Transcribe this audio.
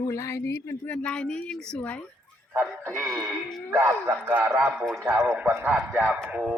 ดูลายนี้เพื่อนๆลายนี้ยิ่งสวย ท่านที่กราบสักการะบูชาองค์พระธาตุยาคู